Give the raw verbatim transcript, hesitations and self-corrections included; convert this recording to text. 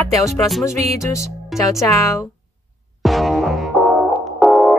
Até os próximos vídeos. Tchau, tchau!